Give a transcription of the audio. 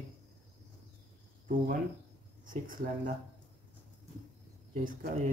216 lambda, ये इसका ये।